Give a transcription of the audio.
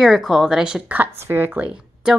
Spherical, that I should cut spherically.